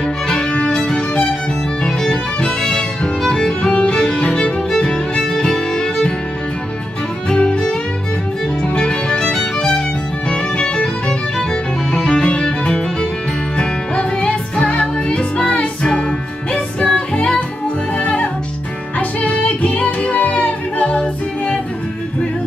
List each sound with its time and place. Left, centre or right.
0.0 s music: centre
7.2 s music: centre
8.6 s music: centre